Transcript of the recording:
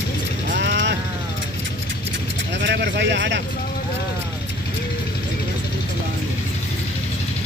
हाँ बराबर भाई आड़ा।